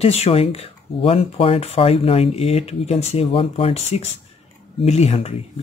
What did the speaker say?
It is showing 1.598, we can say 1.6 millihenry.